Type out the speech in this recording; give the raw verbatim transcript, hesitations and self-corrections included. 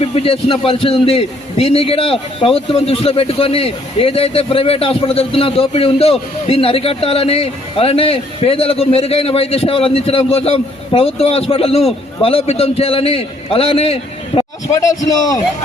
చేస్తున్న పరిస్థితి ఉంది. దీన్ని కూడా ప్రభుత్వం దృష్టిలో పెట్టుకొని ఏదైతే ప్రైవేట్ హాస్పిటల్ జరుగుతున్న దోపిడీ ఉందో దీన్ని అరికట్టాలని, అలానే పేదలకు మెరుగైన వైద్య సేవలు అందించడం కోసం ప్రభుత్వ హాస్పిటల్ను బలోపేతం చేయాలని, అలానే హాస్పిటల్స్ను.